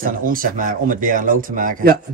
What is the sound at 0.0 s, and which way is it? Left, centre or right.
Speech, right.